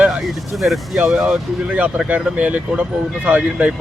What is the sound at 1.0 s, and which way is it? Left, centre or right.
Speech, centre.